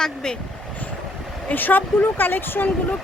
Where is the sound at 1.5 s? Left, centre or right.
Left.